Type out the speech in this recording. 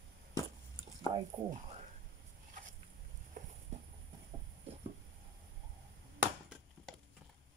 N-ai cum.